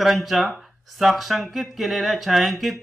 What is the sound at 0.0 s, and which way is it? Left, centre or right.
Speech, centre.